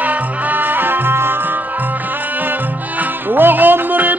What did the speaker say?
وعمري.